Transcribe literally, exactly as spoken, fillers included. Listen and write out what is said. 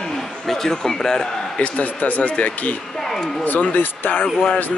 Me quiero comprar estas tazas de aquí. Son de Star Wars.